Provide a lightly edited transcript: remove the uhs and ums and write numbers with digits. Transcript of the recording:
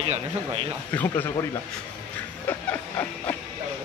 No es un gorila. Te compras el gorila.